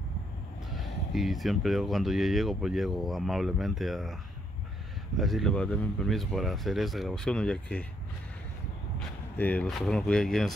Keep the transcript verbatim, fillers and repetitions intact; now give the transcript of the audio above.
Y siempre yo cuando yo llego, pues llego amablemente a, a decirle para darme permiso para hacer esta grabación, ya que eh, las personas pues ya quieren.